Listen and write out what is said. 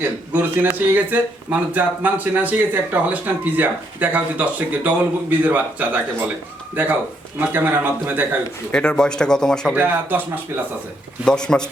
গরু চেনা শিখে গেছে মানুষ, জাত মান চেনা শিখে গেছে। একটা হলস্টাইন ফ্রিজিয়ান দেখা হচ্ছে দর্শককে, ডবল বীজের বাচ্চা যাকে বলে। দেখাও তোমার ক্যামেরার মাধ্যমে দেখাও একটু। এটার বয়সটা কত মাস হবে? এটা 10 মাস প্লাস আছে। 10 মাস।